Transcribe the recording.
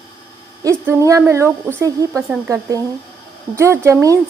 इस दुनिया में लोग उसे ही पसंद करते हैं जो ज़मीन।